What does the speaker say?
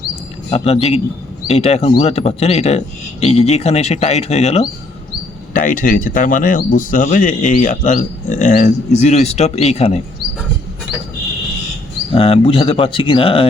আপনার যে এটা এখন ঘোরাতে পারছেন, এটা এই যে যেখানে এসে টাইট হয়ে গেল, টাইট হয়ে গেছে, তার মানে বুঝতে হবে যে এই আপনার জিরো স্টপ এইখানে। বুঝাতে পারছি কি না?